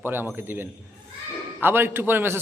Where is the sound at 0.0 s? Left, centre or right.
Right.